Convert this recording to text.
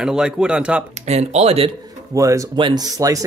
Kind of like wood on top. And all I did was when slicing